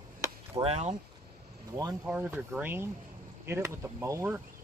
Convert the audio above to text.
Brown, one part of your green, hit it with the mower.